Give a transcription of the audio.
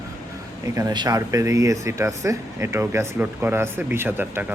এখানে শার্পের এই এসিটা আছে, এটাও গ্যাস লোড করা আছে, 20,000 টাকা।